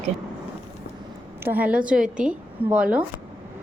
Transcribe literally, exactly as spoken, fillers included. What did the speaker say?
তো হ্যালো চৈতি, বলো।